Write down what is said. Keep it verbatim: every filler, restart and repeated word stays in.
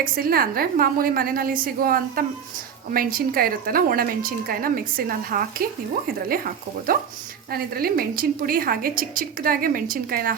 ಇಲ್ಲ ಅಂದರೆ ಮಾಮೂಲಿ ಮನೆಯಲ್ಲಿ ಸಿಗುವಂಥ ಮೆಣಸಿನ್ಕಾಯಿ ಇರುತ್ತಲ್ಲ, ಒಣ ಮೆಣಸಿನ್ಕಾಯಿನ ಮಿಕ್ಸಿನಲ್ಲಿ ಹಾಕಿ ನೀವು ಇದರಲ್ಲಿ ಹಾಕ್ಕೋಬೋದು. ನಾನು ಇದರಲ್ಲಿ ಮೆಣಸಿನ ಪುಡಿ ಹಾಗೆ ಚಿಕ್ಕ ಚಿಕ್ಕದಾಗೆ ಮೆಣಸಿನ್ಕಾಯಿನ.